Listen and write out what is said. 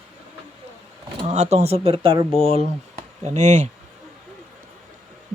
Ang atong super tarbol kani.